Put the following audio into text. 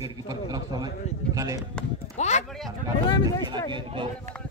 Keeper तरफ समय निकाले गेंद को।